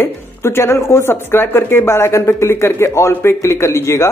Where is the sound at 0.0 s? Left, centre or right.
Left.